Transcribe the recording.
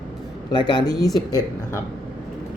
รายการที่ 21 นะครับ